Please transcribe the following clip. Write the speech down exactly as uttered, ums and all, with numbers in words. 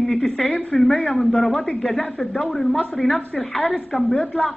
ان تسعين في المية من ضربات الجزاء في الدوري المصري نفس الحارس كان بيطلع.